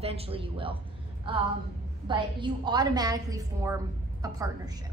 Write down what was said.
Eventually you will. But you automatically form a partnership.